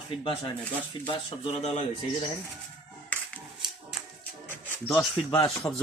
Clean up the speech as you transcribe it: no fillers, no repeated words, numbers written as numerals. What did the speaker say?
Fit বাঁশ হয় না, 10 ফিট বাঁশ সব জোড়া দেওয়া লাগাইছে। এই যে দেখেন 10 ফিট বাঁশ সব।